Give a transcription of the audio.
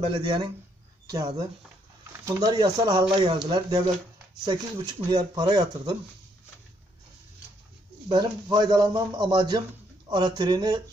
Belediyenin kağıdı. Bunlar yasal haline geldiler. Devlet 8,5 milyar para yatırdım. Benim faydalanmam amacım elektriğini.